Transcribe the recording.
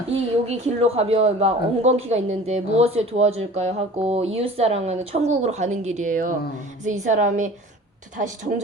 이 여기 길로 가면 막 엉겅퀴가 있는데 무엇을 도와줄까요 하고 이웃사랑하는 천국으로 가는 길이에요. 그래서 이 사람이 다시.